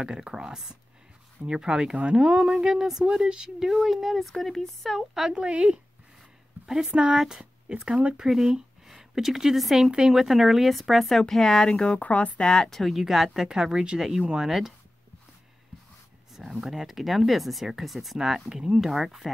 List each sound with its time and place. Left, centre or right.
0.0 s speech: centre
5.4 s speech: centre
6.9 s speech: right
8.8 s speech: centre
12.0 s a woman's voice: left
12.4 s speech: centre
16.3 s speech: centre